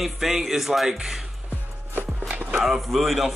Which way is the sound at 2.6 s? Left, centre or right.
Centre.